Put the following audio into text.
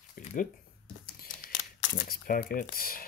Pretty good. Next packet.